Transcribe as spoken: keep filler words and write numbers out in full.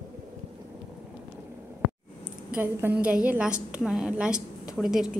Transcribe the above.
Guys बन गया ये। लास्ट में लास्ट थोड़ी देर के।